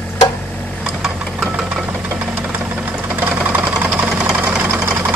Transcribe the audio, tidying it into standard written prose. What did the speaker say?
(no speech)